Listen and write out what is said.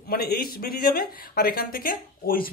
মানে এইচ বেরিয়ে যাবে আর এখান থেকে ওইচ।